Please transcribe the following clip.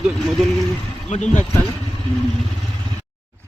मधून. मधून जायचं का? हम्म.